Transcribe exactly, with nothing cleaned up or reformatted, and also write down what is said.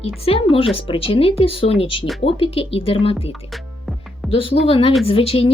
І це може спричинити сонячні опіки і дерматити. До слова, навіть звичайні.